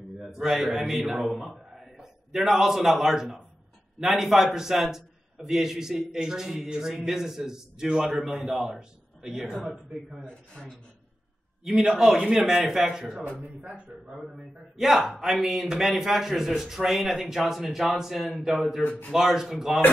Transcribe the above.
Maybe that's a Right. I mean, roll them up. They're not also not large enough. 95% of the HVAC businesses do under $1 million a year. I'm talking about big company like Trane. You mean a manufacturer? I'm talking about a manufacturer. Why wouldn't a manufacturer? Yeah, I mean the manufacturers. There's Trane, I think Johnson & Johnson. Though they're large conglomerates.